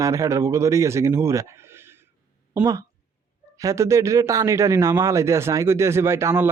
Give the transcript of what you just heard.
আর header বুকে ধরে গেছে কিন্তু হুরা। ওমা, হেতে তো এটিরে টানি টানি নামা হালাইতে আছে। আমি কইতে আছি ভাই টানো।